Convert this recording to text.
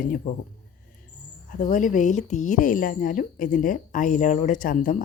പോകും. അതുപോലെ വെയിൽ തീരെ ഇല്ലാഞ്ഞാലും ഇതിന്റെ ആ ഇലകളുടെ ചന്തം.